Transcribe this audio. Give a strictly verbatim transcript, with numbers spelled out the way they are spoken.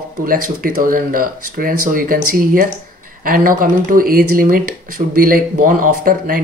two lakhs fifty thousand uh, students. So you can see here. And now coming to age limit, should be like born after